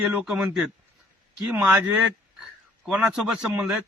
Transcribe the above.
हे लोक म्हणतात की माझे कोणासोबत संबंध आहेत.